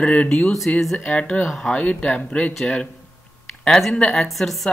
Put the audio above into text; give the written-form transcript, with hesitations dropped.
reduces at a high temperature. As in the exercise.